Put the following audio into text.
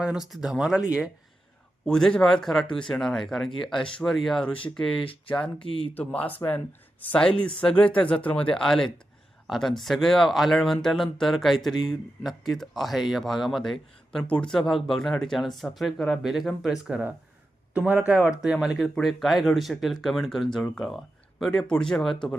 नुसती धमाल आली आहे. उद्याच्या भागात खरा ट्विस्ट येणार आहे, कारण की ऐश्वर्या, ऋषिकेश, जानकी, तो मासमॅन, सायली सगळे त्या जत्रेमध्ये आलेत. आता सगळे आल्या म्हटल्यानंतर काहीतरी नक्कीच आहे या भागामध्ये. पण पुढचा भाग बघण्यासाठी चॅनल सबस्क्राईब करा, bell icon press करा. तुम्हाला काय वाटतं, या मालिकेत पुढे काय घडू शकेल, कमेंट करून जरूर कळवा. भेटूया पुढच्या भागात, तोपर्यंत.